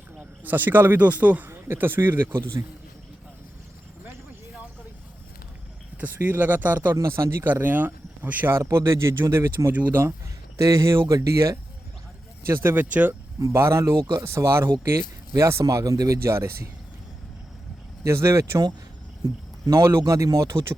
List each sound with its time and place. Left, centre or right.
0.2 s speech: right
1.5 s speech: right
6.1 s speech: right
6.9 s speech: right
7.4 s speech: right
8.5 s speech: right
9.9 s speech: right
10.7 s speech: right
12.5 s speech: right
13.4 s speech: right
14.0 s speech: right
15.4 s speech: right
18.0 s speech: right
20.1 s speech: right